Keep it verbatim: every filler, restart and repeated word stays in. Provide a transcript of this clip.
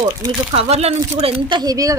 మీకు కవర్ల నుంచి కూడా ఎంత హెవీగా.